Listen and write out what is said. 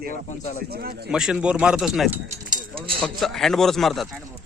Machine bore मारतच नाहीत, फक्त hand बोरच मारतात.